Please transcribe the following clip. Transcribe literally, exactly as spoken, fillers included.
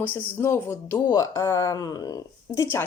Знову до ем, дитячих.